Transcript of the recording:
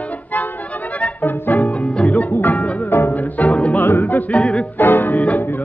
Con mi locura de besar o maldecir, quisiera.